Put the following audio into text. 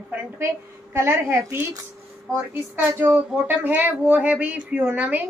Front पे colour है peach, और इसका जो बॉटम है वो है भाई फियोना में।